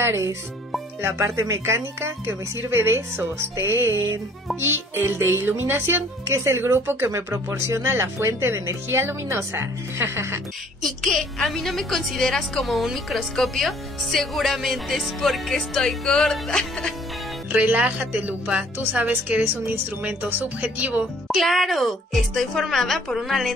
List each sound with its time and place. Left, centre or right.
0.0 s speech: right
1.0 s speech: right
1.3 s speech: right
10.8 s a woman's voice: centre
17.5 s speech: right
20.0 s speech: right
20.2 s speech: right
21.4 s a woman's voice: centre